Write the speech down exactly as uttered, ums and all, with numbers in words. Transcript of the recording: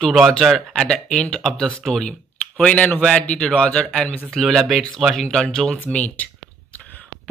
To Roger at the end of the story? When and where did Roger and Missus Lola Bates Washington Jones meet?